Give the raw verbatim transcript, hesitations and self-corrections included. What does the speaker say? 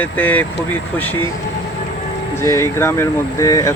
এতে খুবই খুশি যে এই গ্রামের মধ্যে।